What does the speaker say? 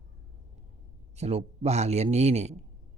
สรุปว่าเหรียญนี้นี่